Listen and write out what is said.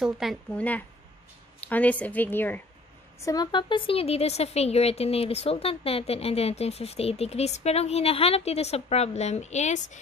Resultant muna on this figure. So, mapapansin nyo dito sa figure, ito na yung resultant natin and then ito yung 58 degrees. Pero ang hinahanap dito sa problem is